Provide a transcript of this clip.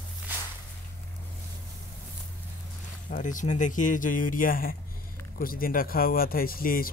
और इसमें देखिए जो यूरिया है कुछ दिन रखा हुआ था, इसलिए।